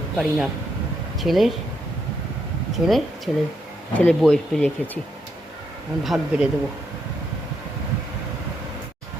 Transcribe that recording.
পারি না। ছেলের ছেলে ছেলে ছেলে বইয়ের রেখেছি, আমি ভাত বেড়ে দেবো।